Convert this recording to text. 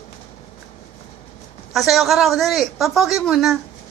Sayaw ka raw, dali. Papogi muna.